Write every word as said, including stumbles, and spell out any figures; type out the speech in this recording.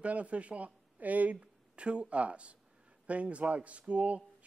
Beneficial aid to us. Things like school.